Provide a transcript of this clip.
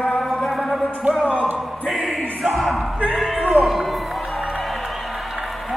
Alabama, number 12, Dazon Ingram.